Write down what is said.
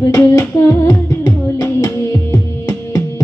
Abdul Khadir.